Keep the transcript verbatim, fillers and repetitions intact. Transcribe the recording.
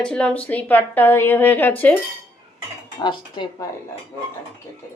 ছিলাম স্লিপারটা ইয়ে হয়ে গেছে। আসতে পায়ে লাগবে, এটা কেটে।